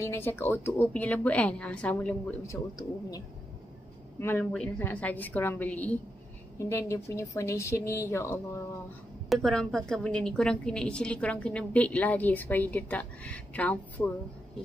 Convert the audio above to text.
Lina cakap O2O punya lembut kan? Ha, sama lembut macam O2O punya. Memang lembut, Lina sangat suggest korang beli. And then dia punya foundation ni, ya Allah. Korang pakai benda ni, korang kena, actually korang kena bake lah dia supaya dia tak transfer.